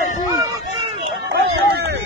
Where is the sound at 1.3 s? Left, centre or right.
Right.